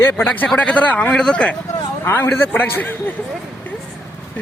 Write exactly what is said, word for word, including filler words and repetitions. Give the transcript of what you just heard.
ಏ, ಪಟಾಕ್ಷ ಕೊಡಾಕತ್ತಾರ. ಅವ ಹಿಡ್ದಕ್ಕ, ಅವ ಹಿಡ್ದಕ್ ಪಟಾಕ್ಷ.